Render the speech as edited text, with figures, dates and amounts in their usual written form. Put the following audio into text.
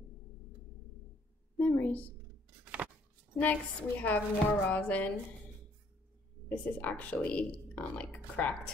Memories. Next, we have more rosin. This is actually like cracked.